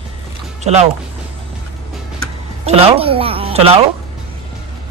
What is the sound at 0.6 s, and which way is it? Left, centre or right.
Speech, centre.